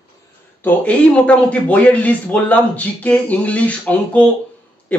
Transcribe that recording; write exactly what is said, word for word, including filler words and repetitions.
তো এই মোটামুটি বইয়ের লিস্ট বললাম, জিকে, ইংলিশ, অঙ্ক।